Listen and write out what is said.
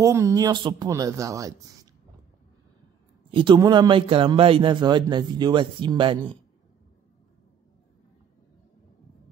Home nyonso mpona Zawadi. Etomona Mike Kalambayi na Zawadi na video basimbani.